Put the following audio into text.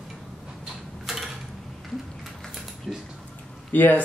Just Yes.